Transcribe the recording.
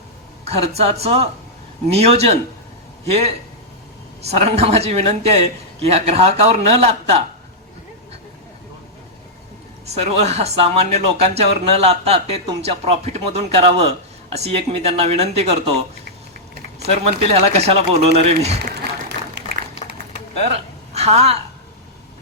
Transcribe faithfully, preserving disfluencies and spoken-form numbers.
खर्चाचं नियोजन हे सरांना माझी विनंती आहे की ह्या ग्राहकावर न लादता, सर्व सामान्य लोकांच्यावर न लादता ते तुमच्या प्रॉफिटमधून करावं, अशी एक मी त्यांना विनंती करतो. सर म्हणतील, ह्याला कशाला बोलवलं रे मी. तर हा.